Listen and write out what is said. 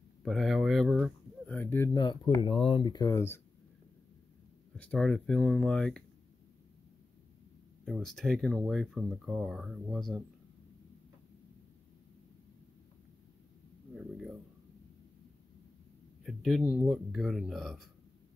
But however, I did not put it on because I started feeling like it was taken away from the car. It wasn't. There we go. It didn't look good enough.